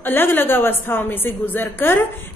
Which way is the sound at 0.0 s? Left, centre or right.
Left.